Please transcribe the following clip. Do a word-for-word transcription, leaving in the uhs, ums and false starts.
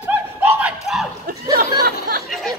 Oh my God!